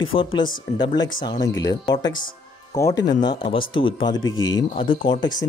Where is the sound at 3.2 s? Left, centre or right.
Centre.